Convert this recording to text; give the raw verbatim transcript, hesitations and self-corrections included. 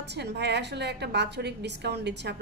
পাচ্ছেন ভাই আসলে একটা বাৎসরিক ডিসকাউন্ট দিচ্ছে।